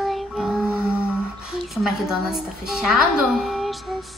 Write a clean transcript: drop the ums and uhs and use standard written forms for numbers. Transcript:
Que o McDonald's tá fechado?